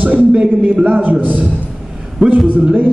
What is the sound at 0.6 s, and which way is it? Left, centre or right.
A man's voice, right.